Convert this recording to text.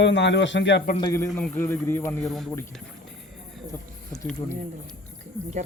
4 വർഷം ഗ്യാപ്പ് ഉണ്ടെങ്കിൽ നമുക്ക് ഡിഗ്രി 1 ഇയർ കൊണ്ട് പഠിക്കാം. സർട്ടിഫിക്കറ്റ് പഠിക്കാം.